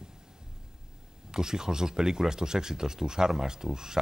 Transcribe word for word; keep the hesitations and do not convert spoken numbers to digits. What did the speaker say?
Tus hijos, tus películas, tus éxitos, tus armas, tus